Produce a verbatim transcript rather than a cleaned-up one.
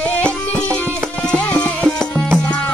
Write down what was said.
देती है।